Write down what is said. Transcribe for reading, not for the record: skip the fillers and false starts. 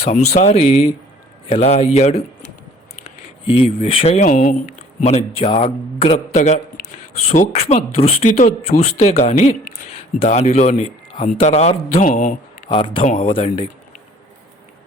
సంసారి ఎలా అయ్యాడు? ఈ విషయం మనం జాగ్రత్తగా సూక్ష్మ దృష్టితో చూస్తే కానీ దానిలోని అంతరార్థం అర్థం అవదండి.